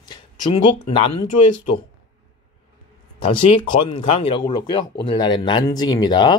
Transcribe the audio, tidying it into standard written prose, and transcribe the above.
중국 남조의 수도. 당시 건강이라고 불렀고요. 오늘날의 난징입니다.